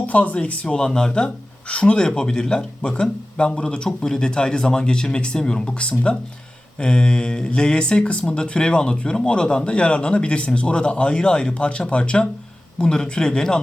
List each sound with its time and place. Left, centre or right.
0.0 s speech: left